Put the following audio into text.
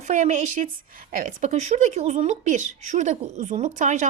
Alfaya mı eşit? Evet, bakın şuradaki uzunluk 1. Şuradaki uzunluk tanjant.